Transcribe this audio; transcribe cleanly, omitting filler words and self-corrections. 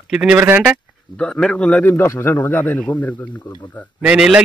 कितनी परसेंट है? मेरे को तो लगती है 10% होना ज्यादा इनको, मेरे को तो इनको तो पता है। नहीं, नहीं।